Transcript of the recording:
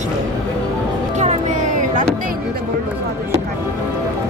캐러멜 라떼 있는데 뭘로 도와드릴까요?